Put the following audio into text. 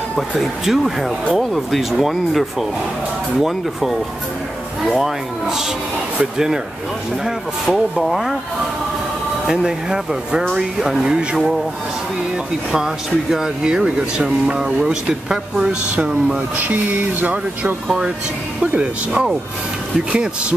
But they do have all of these wonderful, wonderful wines for dinner. They have a full bar, and they have a very unusual, the antipasti we got here. We got some roasted peppers, some cheese, artichoke hearts. Look at this. Oh, you can't smell.